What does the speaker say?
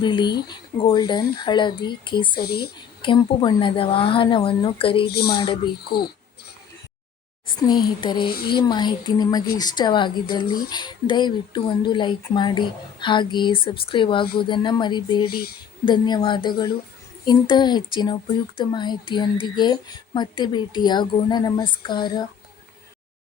ಬಿಳಿ, ಗೋಲ್ಡನ್, ಹಳದಿ, ಕೇಸರಿ, ಕೆಂಪು ಬಣ್ಣದ ವಾಹನವನ್ನು ಖರೀದಿ ಮಾಡಬೇಕು. ಸ್ನೇಹಿತರೆ, ಈ ಮಾಹಿತಿ ನಿಮಗೆ ಇಷ್ಟವಾಗಿದ್ದಲ್ಲಿ ದಯವಿಟ್ಟು ಒಂದು ಲೈಕ್ ಮಾಡಿ, ಹಾಗೆಯೇ ಸಬ್ಸ್ಕ್ರೈಬ್ ಆಗುವುದನ್ನು ಮರಿಬೇಡಿ. ಧನ್ಯವಾದಗಳು. ಇಂತಹ ಹೆಚ್ಚಿನ ಉಪಯುಕ್ತ ಮಾಹಿತಿಯೊಂದಿಗೆ ಮತ್ತೆ ಭೇಟಿಯಾಗೋಣ. ನಮಸ್ಕಾರ.